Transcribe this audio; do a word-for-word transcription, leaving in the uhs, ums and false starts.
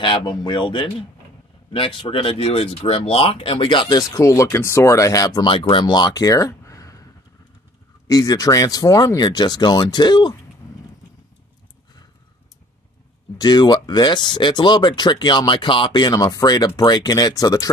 Have them wielding. Next we're going to do is Grimlock, and we got this cool looking sword I have for my Grimlock here. Easy to transform. You're just going to do this. It's a little bit tricky on my copy, and I'm afraid of breaking it, so the trick